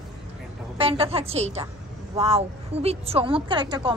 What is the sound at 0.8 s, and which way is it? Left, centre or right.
A woman's voice, centre.